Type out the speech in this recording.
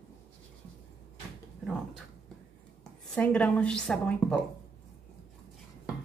Pronto. 100 gramas de sabão em pó.